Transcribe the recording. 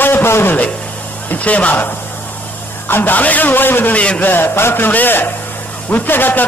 போவதில்லை நிச்சயமாக. அந்த அலைகள் ஓய்வதில்லை என்ற படத்தினுடைய உச்சகட்ட.